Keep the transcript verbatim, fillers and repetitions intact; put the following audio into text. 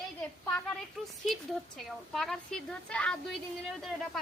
এই যে পাকার একটু শীত ধরছে, কেমন পাকার শীত ধরছে, আর দুই তিন দিনের ভিতরে এটা।